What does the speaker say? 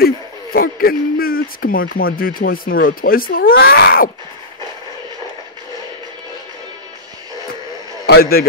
Fucking minutes. Come on, come on, do it twice in a row. Twice in a row! I think